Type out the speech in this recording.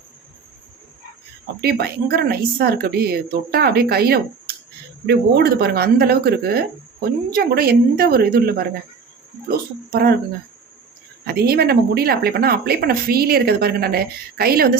அப்படியே பயங்கர நைஸாக இருக்குது. அப்படியே தொட்டால் அப்படியே கையில் அப்படியே ஓடுது பாருங்கள், அந்த அளவுக்கு இருக்குது. கொஞ்சம் கூட எந்த ஒரு இதுவும் இல்லை பாருங்கள். அவ்வளோ சூப்பராக இருக்குங்க. அதே மாதிரி நம்ம முடியல அப்ளை பண்ணால் அப்ளை பண்ண ஃபீலே இருக்காது பாருங்கள். நான் கையில் வந்து.